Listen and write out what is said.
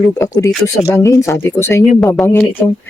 Ako dito sa bangin. Sabi ko sa inyo, babangin itong.